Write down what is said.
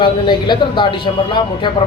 मागणी नाही केल्या तर 10 डिसेंबरला मोठ्या प्रमाणात.